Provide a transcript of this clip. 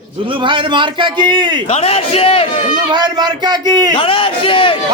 দুলু ভাইয়ের মার্কা কি? ধানের শীষ। দুলু ভাইয়ের মার্কা কি? ধানের শীষ।